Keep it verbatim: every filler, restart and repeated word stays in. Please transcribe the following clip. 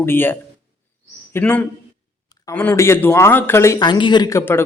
இன்னும் அவனுடைய துஆக்களை அங்கீகரிக்கப்பட.